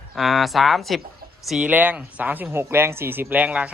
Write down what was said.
34 แรง 36 แรง 40 แรงราคา